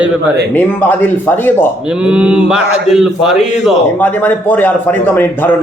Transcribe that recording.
ব্যাপারে। মিন বাদিল ফারিদা। মিন বা'দিল ফরিদা। মিন বাদি মানে পরে, আর ফারিদা মানে নির্ধারণ।